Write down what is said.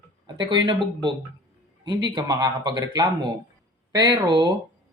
At ikaw yung nabugbog, hindi ka makakapagreklamo. Pero,